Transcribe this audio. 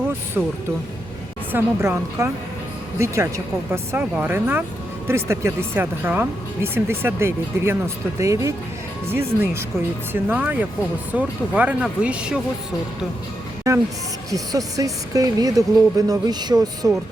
Сорту. Самобранка, дитяча ковбаса варена, 350 грам, 89,99 зі знижкою. Ціна якого сорту? Варена вищого сорту. Ямські сосиски від Глобино вищого сорту.